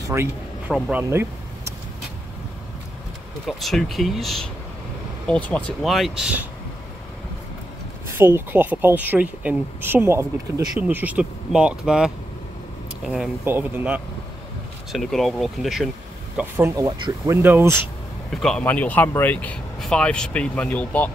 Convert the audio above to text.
From brand new. We've got two keys, automatic lights, full cloth upholstery in somewhat of a good condition. There's just a mark there, but other than that, it's in a good overall condition. We've got front electric windows, we've got a manual handbrake, 5-speed manual box.